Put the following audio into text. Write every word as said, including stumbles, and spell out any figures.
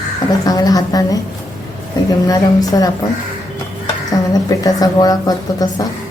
आता चांगल्या हाताने एकदम नरमसर आपण चांगल्या पिठाचा गोळा करतो तसा.